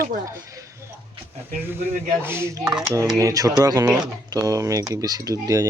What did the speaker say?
তো মেয়ে ছোটো এখনও, তো মেয়েকে বেশি দুধ দেওয়া যায়।